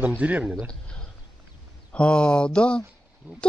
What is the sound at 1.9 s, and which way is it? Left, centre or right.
Speech, centre.